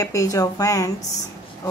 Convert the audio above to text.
Page of Wands.